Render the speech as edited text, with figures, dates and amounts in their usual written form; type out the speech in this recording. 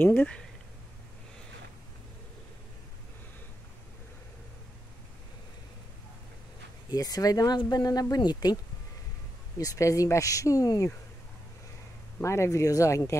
Lindo. Esse vai dar umas bananas bonitas, hein? E os pezinhos baixinhos. Maravilhoso, ó,